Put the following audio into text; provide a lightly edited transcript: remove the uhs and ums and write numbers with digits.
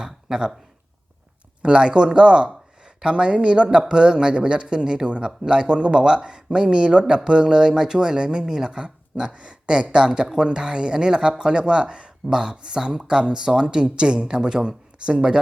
นะครับ หลายคนก็ทำไมไม่มีรถดับเพลิงนะ จะประยัดขึ้นให้ดูนะครับ หลายคนก็บอกว่าไม่มีรถดับเพลิงเลยมาช่วยเลย ไม่มีหรอกครับนะ แตกต่างจากคนไทย อันนี้แหละครับเขาเรียกว่าบาปซ้ำกรรมซ้อนจริงๆท่านผู้ชม ซึ่งบายอด